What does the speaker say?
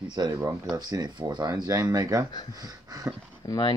Keep saying it wrong because I've seen it 4 times. Yanmega. And my